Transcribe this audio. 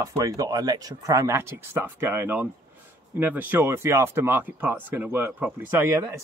Where you've got electrochromatic stuff going on, you're never sure if the aftermarket part's going to work properly. So yeah,